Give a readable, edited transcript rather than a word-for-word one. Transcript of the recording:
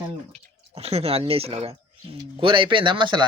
అన్నీ వేసినావుగా. కూర అయిపోయిందమ్మా అసలు.